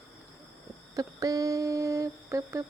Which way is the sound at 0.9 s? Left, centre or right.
Centre.